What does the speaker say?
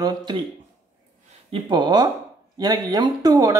3. இப்போது எனக்கு M2ஓட